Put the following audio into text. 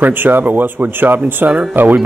Print shop at Westwood Shopping Center. We've